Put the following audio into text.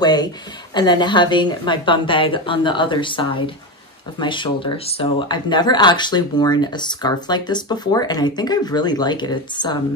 Way, and then having my Bumbag on the other side of my shoulder. So I've never actually worn a scarf like this before, and I think I really like it. It's